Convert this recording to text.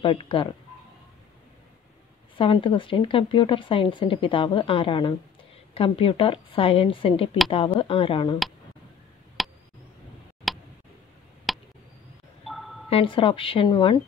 Bhatkar. Seventh question, computer സയൻസിന്റെ പിതാവ് ആരാണ്? കമ്പ്യൂട്ടർ സയൻസിന്റെ പിതാവ് ആരാണ്? Answer option 1.